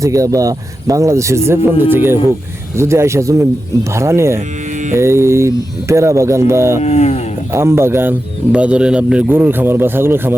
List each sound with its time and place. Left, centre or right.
0.0 s speech: right
8.5 s speech: centre